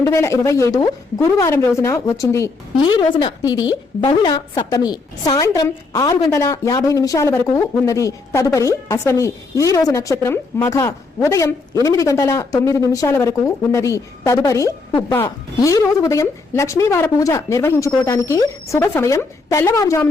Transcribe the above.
2025 గురువారం రోజున వచ్చింది. ఈ రోజున తిథి బహుళ సప్తమి, సాయంత్రం 6:50 వరకు ఉన్నది. తదుపరి అష్టమి. ఈ రోజు నక్షత్రం మఘ, ఉదయం 8:09 వరకు ఉన్నది. తదుపరి పుబ్బ. ఈ రోజు ఉదయం లక్ష్మీవార పూజ నిర్వహించుకోవటానికి శుభ సమయం తెల్లవారుజామున.